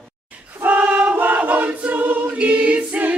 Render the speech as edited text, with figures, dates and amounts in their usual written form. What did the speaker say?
Chwała Ojcu i